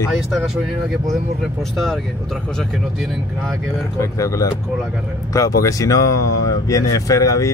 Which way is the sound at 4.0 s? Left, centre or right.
Left.